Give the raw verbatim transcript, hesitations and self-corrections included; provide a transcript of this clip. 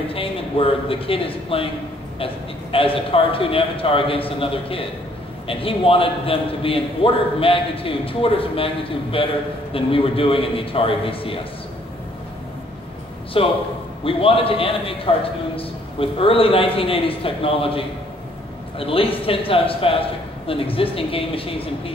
Entertainment where the kid is playing as, as a cartoon avatar against another kid. And he wanted them to be an order of magnitude, two orders of magnitude better than we were doing in the Atari V C S. So we wanted to animate cartoons with early nineteen eighties technology, at least ten times faster than existing game machines and P